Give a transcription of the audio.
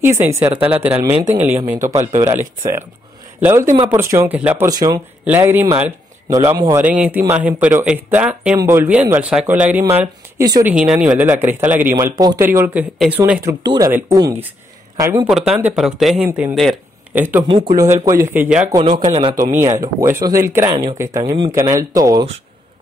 Y se inserta lateralmente en el ligamento palpebral externo. La última porción, que es la porción lagrimal, no lo vamos a ver en esta imagen, pero está envolviendo al saco lagrimal y se origina a nivel de la cresta lagrimal posterior, que es una estructura del unguis. Algo importante para ustedes entender estos músculos del cuello es que ya conozcan la anatomía de los huesos del cráneo, que están en mi canal todos.